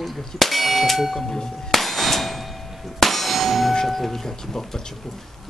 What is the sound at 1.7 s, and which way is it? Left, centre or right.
Clang, centre.